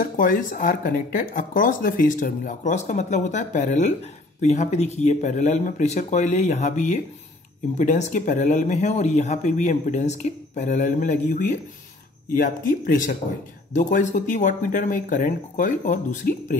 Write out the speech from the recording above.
Coils are connected across the phase terminal. Across का मतलब होता है पैरेलल। तो यहाँ पे देखिए ये पैरेलल में प्रेशर कॉइल है, यहाँ भी ये इंपिडेंस के पैरेलल में है और यहाँ पे भी इंपिडेंस के पैरेलल में लगी हुई है। ये आपकी प्रेशर कॉइल। दो कॉइल्स होती है वाट मीटर में, एक करंट कॉइल और दूसरी।